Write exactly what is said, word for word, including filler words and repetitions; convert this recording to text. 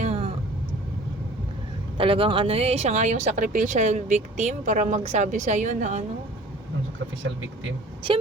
Talagang ano eh, siya nga yung sacrificial victim para magsabi sa'yo na ano. Ang sacrificial victim.